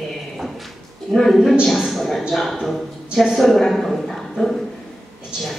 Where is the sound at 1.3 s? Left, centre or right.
Centre.